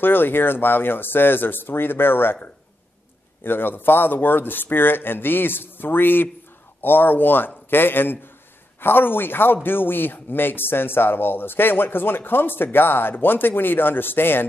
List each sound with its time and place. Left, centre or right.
0.0 s speech: left
3.4 s speech: left